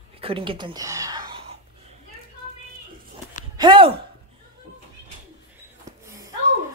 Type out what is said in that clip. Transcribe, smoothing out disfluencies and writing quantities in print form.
We couldn't get them down. They're coming! Who? Oh!